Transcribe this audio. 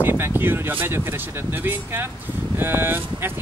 Szépen kijön ugye a begyökeresedett növényke. Ezt